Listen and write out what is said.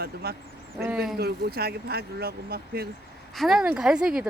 막 뱅뱅 돌고 자기 봐주려고 막 배. 하나는 갈색이더라.